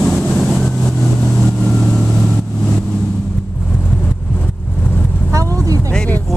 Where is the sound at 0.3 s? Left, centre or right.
Centre.